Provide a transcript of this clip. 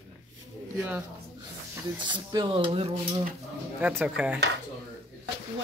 Yeah. I did spill a little though. That's okay.